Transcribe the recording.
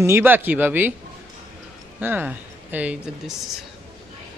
নিবা কিভাবে? হ্যাঁ, এই যে দিস.